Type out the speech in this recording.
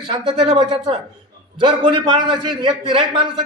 शांततेनं बसायचं. जर कोणी पाळत असेल, एक तिराईक माणूस.